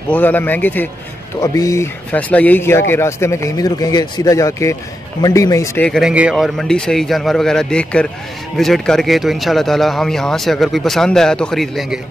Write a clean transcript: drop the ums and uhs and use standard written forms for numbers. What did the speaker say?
बहुत ज़्यादा महंगे थे। तो अभी फ़ैसला यही किया कि रास्ते में कहीं भी नहीं रुकेंगे, सीधा जाके मंडी में ही स्टे करेंगे और मंडी से ही जानवर वगैरह देख कर विज़िट करके तो इंशाअल्लाह ताला हम यहाँ से अगर कोई पसंद आया तो ख़रीद लेंगे।